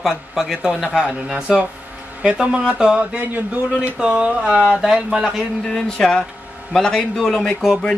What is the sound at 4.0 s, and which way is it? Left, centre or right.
Speech, centre.